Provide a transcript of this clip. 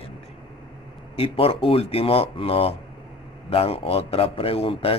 Y por último nos dan otra pregunta.